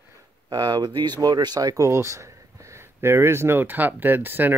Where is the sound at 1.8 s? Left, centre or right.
Right.